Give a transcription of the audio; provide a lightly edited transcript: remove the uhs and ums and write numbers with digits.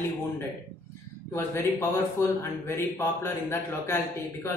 Wounded. He was very powerful and very popular in that locality because